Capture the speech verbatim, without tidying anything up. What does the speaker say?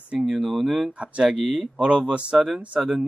Thing you know는 갑자기, all of a sudden, suddenly.